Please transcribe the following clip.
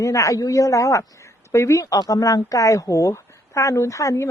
นี่นะอายุเยอะแล้วอ่ะไปวิ่งออกกำลังกายโหท่านู้นท่านี้